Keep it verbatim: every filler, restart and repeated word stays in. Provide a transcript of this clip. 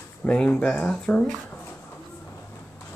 Main bathroom.